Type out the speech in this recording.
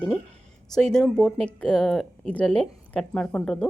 So ಇದನ್ನು boat neck ಇದರಲ್ಲೇ cut ಮಾಡ್ಕೊಂಡಿರೋದು.